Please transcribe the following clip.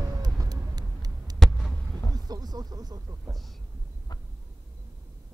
嘘嘘嘘嘘嘘。